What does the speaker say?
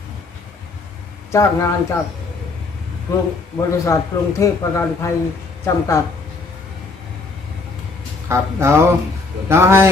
จ้างงานจาก บริษัทกรุงเทพประกันภัยจำกัด ครับแล้วให้